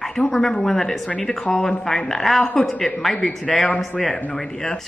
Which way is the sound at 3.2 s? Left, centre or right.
Left.